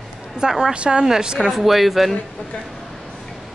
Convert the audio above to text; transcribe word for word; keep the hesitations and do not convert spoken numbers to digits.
Is that rattan? That's just kind of woven.